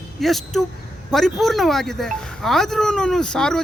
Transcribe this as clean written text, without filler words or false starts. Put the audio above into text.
ಎಷ್ಟು ಪರಿಪೂರ್ಣವಾಗಿದೆ. ಆದ್ರೂ.